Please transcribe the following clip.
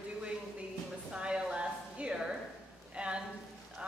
Doing the Messiah last year, and